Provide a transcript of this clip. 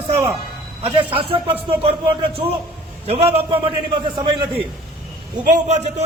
વસાવા આજે શાસક પક્ષનો કોર્પોરેટર છું, જવાબ આપવા માટે એની પાસે સમય નથી. ઊભા ઊભા જતો.